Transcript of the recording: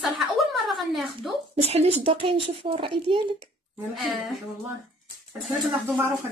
صراحة أول مرة غناخذو. ما تحليش الذوقين نشوفوا الرأي ديالك. والله حنا كناخذوا معروف.